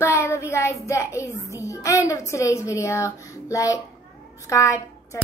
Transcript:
Bye, I love you guys. That is the end of today's video. Like, subscribe, turn